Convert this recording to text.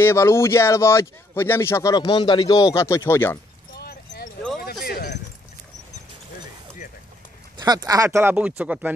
Úgy el vagy, hogy nem is akarok mondani dolgokat, hogy hogyan. Hát általában úgy szokott menni.